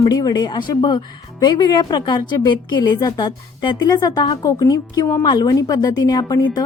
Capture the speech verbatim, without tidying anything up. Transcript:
तांबडी वडे असे भ वेगवेगळ्या प्रकारचे बेत केले जातात. त्यातीलच आता हा कोकणी किंवा मालवणी पद्धतीने आपण इथं.